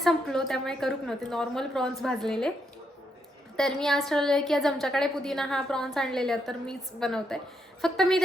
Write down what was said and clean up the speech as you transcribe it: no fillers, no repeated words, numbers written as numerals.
संपलो, त्यामुळे करूक नव्हते नॉर्मल प्रॉन्स भाजलेले. तर मी आज ठरवलं की आज आमच्याकडे पुदिना हा प्रॉन्स आणलेले आहेत, तर मीच बनवते. फक्त मी.